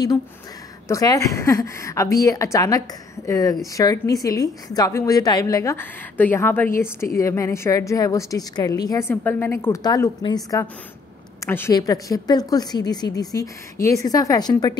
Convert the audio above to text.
दूँ। तो खैर अभी ये अचानक शर्ट नहीं सिली, काफ़ी मुझे टाइम लगा। तो यहाँ पर ये मैंने शर्ट जो है वो स्टिच कर ली है। सिंपल मैंने कुर्ता लुक में इसका शेप रखी है, बिल्कुल सीधी सीधी सी। ये इसके साथ फैशन पट्टी।